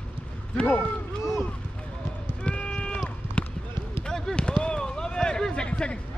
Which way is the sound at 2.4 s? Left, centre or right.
Centre.